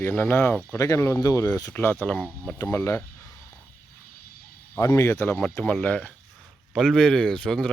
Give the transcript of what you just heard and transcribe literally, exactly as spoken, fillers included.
என்னென்னா, கொடைக்கானல் வந்து ஒரு சுற்றுலாத்தலம் மட்டுமல்ல, ஆன்மீக தலம் மட்டுமல்ல, பல்வேறு சுதந்திர.